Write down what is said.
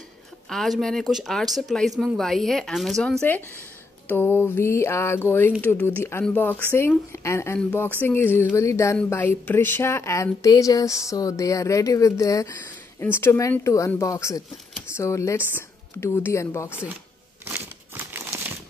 आज मैंने कुछ art supplies मंगवाई है अमेज़न से, तो we are going to do the unboxing, and unboxing is usually done by Prisha and Tejas, so they are ready with their instrument to unbox it. So let's do the unboxing.